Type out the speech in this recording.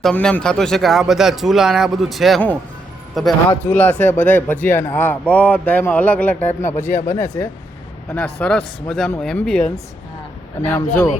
તમને એમ થતું છે કે આ બધા ચૂલા અને આ બધું છે શું? તો ભાઈ, આ ચૂલા છે બધાય ભજીયા અને આ બધા એમાં અલગ અલગ ટાઈપના ભજીયા બને છે અને આ સરસ મજાનું એમ્બિયન્સ. અને આમ જો.